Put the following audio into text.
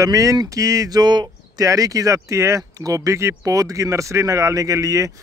ज़मीन की जो तैयारी की जाती है गोभी की पौध की नर्सरी लगाने के लिए,